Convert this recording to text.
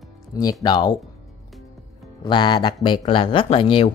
nhiệt độ và đặc biệt là rất là nhiều.